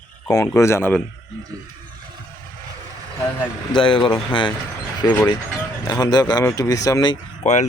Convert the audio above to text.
Comment করে জানাবেন। জায়গা করো, হ্যাঁ শুয়ে পড়ি এখন। দেখ আমি একটু বিশ্রাম নেই। কয়েল।